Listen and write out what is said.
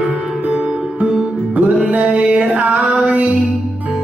Good night, Irene.